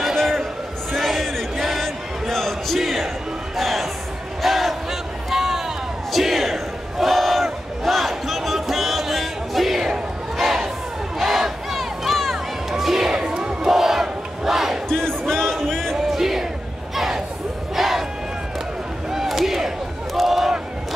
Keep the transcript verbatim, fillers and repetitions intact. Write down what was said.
Say it again, yell cheer, S F, cheer for life. Come on, crowd, with cheer, S F, cheer for life. Dismount with cheer, S F, cheer for